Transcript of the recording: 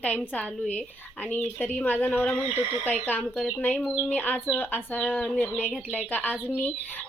Time चालू आहे आणि तरी माझा नवरा म्हणतो तू काही काम करत नाही. मग मी आज असा निर्णय घेतला आहे का आज मी.